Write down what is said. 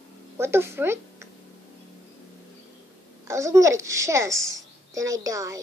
What the frick? I was looking at a chest, then I died.